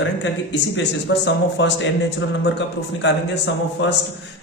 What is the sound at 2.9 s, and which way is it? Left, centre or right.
Speech, left.